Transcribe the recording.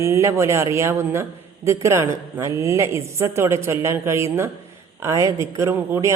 പോലെ അറിയാവുന്ന ദിക്റാണ്. നല്ല ഇസ്സത്തോടെ ചൊല്ലാൻ കഴിയുന്ന ആയ ദിക്റും കൂടി.